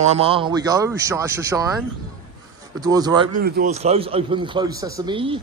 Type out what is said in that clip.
Here we go, shine, shine. The doors are opening, the doors closed, open, close sesame.